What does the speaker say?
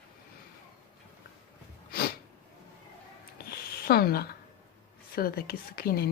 Sonra sıradaki sık iğnenin.